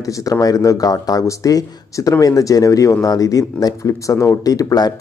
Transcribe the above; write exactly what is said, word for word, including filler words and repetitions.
ചിത്രമായിരുന്നു ഗാട്ടാ ഗുസ്തി. ചിത്രം ഇന്ന് ജനുവരി ഒന്നാം തീയതി നെറ്റ്ഫ്ലിക്സ് എന്ന O T T platform.